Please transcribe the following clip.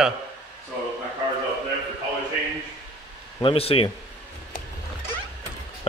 So my car's up there for color change. Let me see.